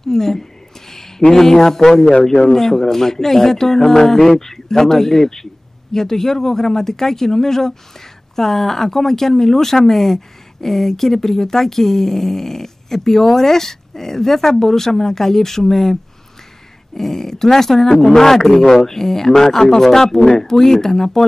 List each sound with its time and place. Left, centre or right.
0.0 s speech: centre
0.8 s a sound: centre
1.3 s speech: centre